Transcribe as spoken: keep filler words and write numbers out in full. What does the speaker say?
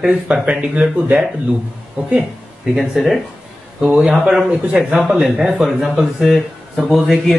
Is perpendicular to that loop. Okay, we can say that. तो यहाँ पर हम कुछ एग्जांपल लेते हैं। फॉर एग्जांपल जैसे सपोज एक ये।